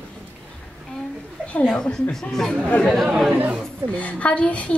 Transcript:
Hello. How do you feel?